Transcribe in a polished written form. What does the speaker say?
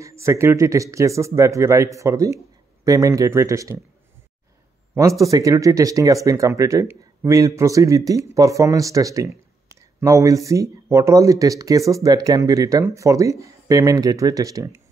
Security test cases that we write for the payment gateway testing. Once the security testing has been completed, we will proceed with the performance testing. Now we'll see what are all the test cases that can be written for the payment gateway testing.